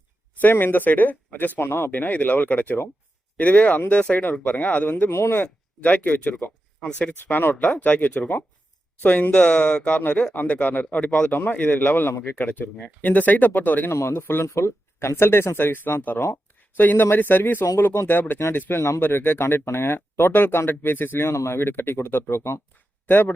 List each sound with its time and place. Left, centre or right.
0.4 s speech: left
10.0 s speech: left